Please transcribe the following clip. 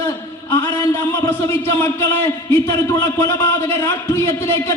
ആരാന്റെ അമ്മ പ്രസവിച്ച മക്കളെ ഇത്തരത്തിലുള്ള കൊലപാതക രാഷ്ട്രീയത്തിലേക്ക്.